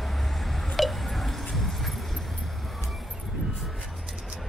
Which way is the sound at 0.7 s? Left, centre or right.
Centre.